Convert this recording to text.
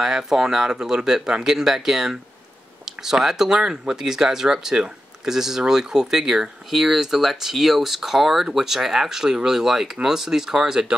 I have fallen out of it a little bit, but I'm getting back in. So I have to learn what these guys are up to, because this is a really cool figure. Here is the Latios card, which I actually really like. Most of these cards I